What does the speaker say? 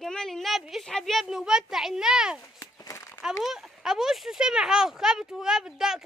جمال النبي، اسحب يا ابني وبتع الناس. أبو أس سمع اهو، خابت وجاب الدق.